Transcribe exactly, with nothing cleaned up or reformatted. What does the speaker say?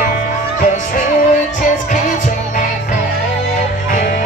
'Cause we were just kids when we fell.